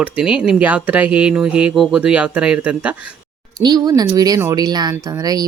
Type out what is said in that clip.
ಕೊಡ್ತೀನಿ ನಿಮ್ಗೆ ಯಾವ ಥರ ಏನು ಹೇಗೆ ಹೋಗೋದು, ಯಾವ ಥರ ಇರುತ್ತೆ ಅಂತ. ನೀವು ನನ್ನ ವಿಡಿಯೋ ನೋಡಿಲ್ಲ ಅಂತಂದರೆ.